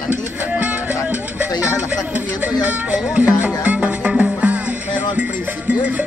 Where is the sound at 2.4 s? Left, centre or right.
Right.